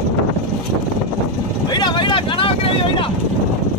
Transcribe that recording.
வைடா வைடா கனவா கிரேவி வைடா.